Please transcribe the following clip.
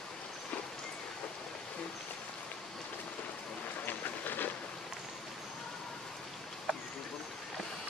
(no speech)